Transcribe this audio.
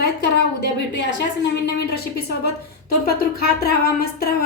करा. उद्या भेटूया अशाच नवीन नवीन रेसिपीसोबत. तो पत्र खात राहावा, मस्त राहावा.